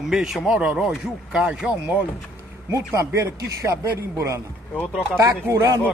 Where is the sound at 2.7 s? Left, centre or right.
Right.